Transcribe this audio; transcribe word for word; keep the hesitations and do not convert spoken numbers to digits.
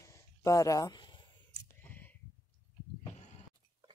But, uh,